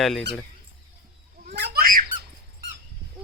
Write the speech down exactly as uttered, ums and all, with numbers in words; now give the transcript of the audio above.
आले इकडे.